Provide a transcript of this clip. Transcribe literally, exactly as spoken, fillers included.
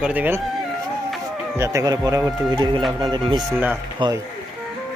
করে দেবেন, যাতে করে পরবর্তী ভিডিওগুলো আপনাদের মিস না হয়।